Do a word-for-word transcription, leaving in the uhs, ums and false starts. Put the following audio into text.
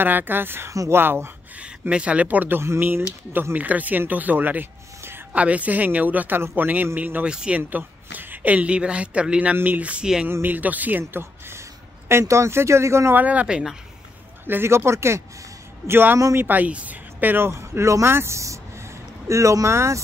Caracas, wow, me sale por dos mil, dos mil trescientos dólares. A veces en euros hasta los ponen en mil novecientos, en libras esterlinas mil cien, mil doscientos. Entonces yo digo, no vale la pena. Les digo por qué. Yo amo mi país, pero lo más, lo más